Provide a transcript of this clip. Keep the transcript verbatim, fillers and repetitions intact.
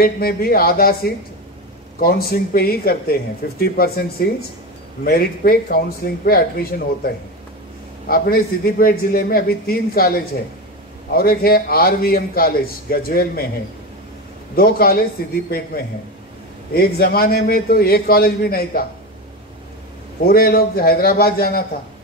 में भी आधा सीट काउंसलिंग पे ही करते हैं। Fifty percent seats merit पे, काउंसलिंग पे एडमिशन होता है। अपने सिद्दीपेट जिले में अभी तीन कॉलेज है और एक है आरवीएम कॉलेज गजवेल में है, दो कॉलेज सिद्दीपेट में है। एक जमाने में तो एक कॉलेज भी नहीं था, पूरे लोग हैदराबाद जाना था।